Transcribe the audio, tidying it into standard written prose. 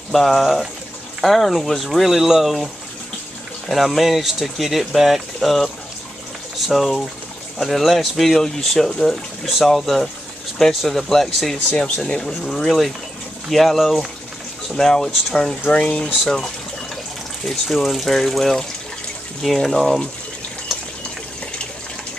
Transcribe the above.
My iron was really low, and I managed to get it back up. So in the last video you saw especially the Black Seeded Simpson, it was really yellow. So now it's turned green, so it's doing very well. Again,